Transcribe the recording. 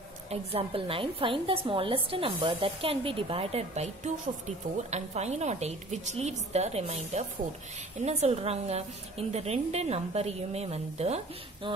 Example 9. Find the smallest number that can be divided by 254 and 508 which leaves the remainder 4. என்ன சொல்றாங்க? இந்த ரெண்டு நம்பரையுமே வந்து